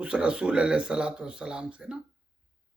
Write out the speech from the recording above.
उस रसूल अलैहिस्सलाम से ना।